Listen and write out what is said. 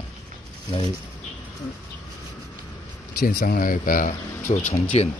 来建商来给它做重建。